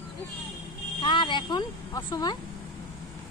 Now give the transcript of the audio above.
কার এখন অসময়?